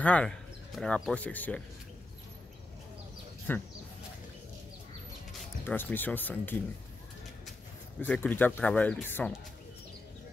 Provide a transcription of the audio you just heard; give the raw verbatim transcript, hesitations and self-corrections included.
Par le rapport sexuel. Hmm. Transmission sanguine. Vous savez que le diable travaille le sang.